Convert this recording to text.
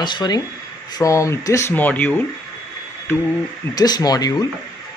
Transferring from this module to this module.